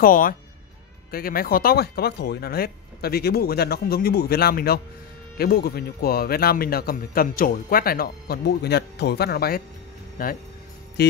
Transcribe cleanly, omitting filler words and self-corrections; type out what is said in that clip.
Khò ấy, cái máy khò tóc ấy, các bác thổi là nó hết. Tại vì cái bụi của Nhật nó không giống như bụi của Việt Nam mình đâu. Cái bụi của Việt Nam mình là cầm chổi quét này nọ, còn bụi của Nhật thổi phát là nó bay hết. Đấy. Thì.